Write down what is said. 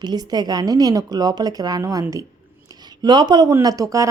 పిలిస్తే గాని నేను లోపలికి రాను అంది. లోపల ఉన్న.